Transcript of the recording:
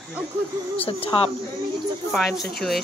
It's a top 5 situation.